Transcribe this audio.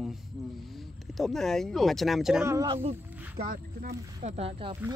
ត្រីទុំណាឯងមួយឆ្នាំមួយឆ្នាំ ឡើងដូចកាឆ្នាំតាកា។